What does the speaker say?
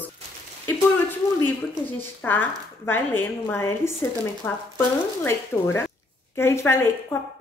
E por último, o livro que a gente vai ler numa LC também com a Panleitora, que a gente vai ler com a